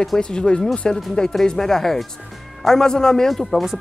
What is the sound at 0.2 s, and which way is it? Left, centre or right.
Speech, left.